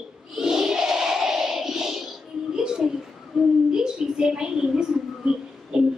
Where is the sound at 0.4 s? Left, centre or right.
Centre.